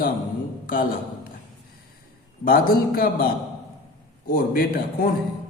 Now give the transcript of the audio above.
मुंह काला होता है। बादल का बाप और बेटा कौन है?